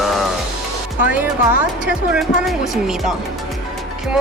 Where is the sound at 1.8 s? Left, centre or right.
Centre.